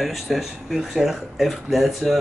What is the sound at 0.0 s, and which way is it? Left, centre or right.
Speech, centre.